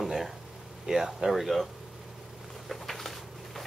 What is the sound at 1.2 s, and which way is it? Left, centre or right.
Speech, centre.